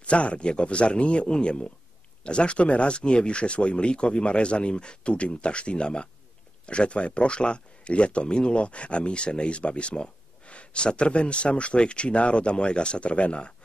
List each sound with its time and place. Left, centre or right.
0.0 s speech: left